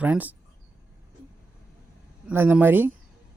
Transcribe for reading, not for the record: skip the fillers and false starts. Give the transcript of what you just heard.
Friends, நல்லா இந்த மாதிரி.